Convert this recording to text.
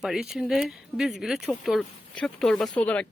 Var içinde. Büzgülü çöp torbası olarak.